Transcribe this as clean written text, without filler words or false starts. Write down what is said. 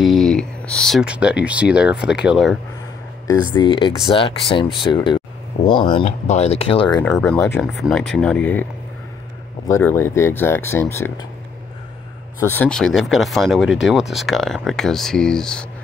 The suit that you see there for the killer is the exact same suit worn by the killer in Urban Legend from 1998. Literally the exact same suit. So essentially, they've got to find a way to deal with this guy because he's